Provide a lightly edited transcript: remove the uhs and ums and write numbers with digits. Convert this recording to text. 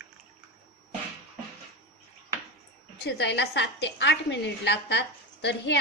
शिजायला 7 ते 8 मिनिट लागतात. तर हे.